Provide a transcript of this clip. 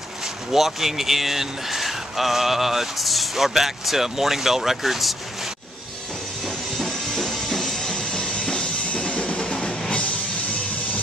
Walking in, or back to Morning Bell Records.